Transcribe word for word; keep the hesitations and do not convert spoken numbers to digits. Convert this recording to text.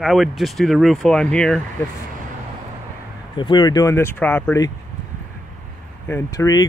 I would just do the roof while I'm here if if we were doing this property. And Tariq.